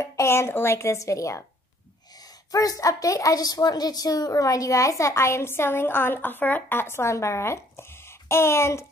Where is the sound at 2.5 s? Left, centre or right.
Left.